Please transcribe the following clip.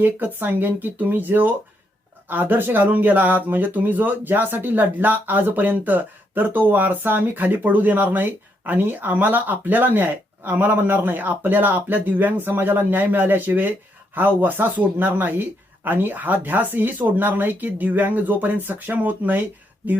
एकच सांगेन की तुम्ही जो आदर्श घालून गेला आहात, म्हणजे तुम्ही जो ज्यासाठी लढला आजपर्यंत, तर तो वारसा आम्ही खाली पडू देणार नाही आणि आम्हाला आपल्याला न्याय, आम्हाला म्हणणार नाही, आपल्याला आपल्या दिव्यांग समाजाला न्याय मिळाल्याशिवाय हा वसा सोडणार नाही आणि हा ध्यासही सोडणार नाही की दिव्यांग जोपर्यंत सक्षम होत नाही.